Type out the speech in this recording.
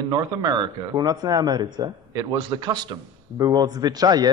In North America, W północnej Ameryce it was the custom było zwyczajem.